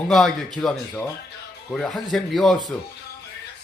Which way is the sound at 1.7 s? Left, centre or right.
Centre.